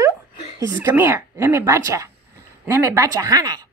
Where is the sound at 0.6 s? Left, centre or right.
Centre.